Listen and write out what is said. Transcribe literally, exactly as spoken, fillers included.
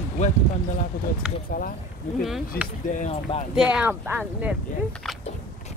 Wè tout anndan la kote wè ti pòt sa la, nou te jis dèyè anba nèt. Dèyè anba nèt. Yes.